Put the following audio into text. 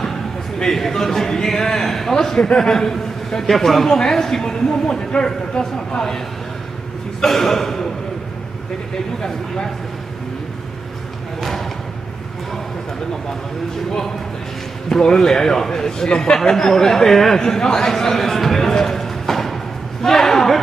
Careful. Blow the layer, blow the.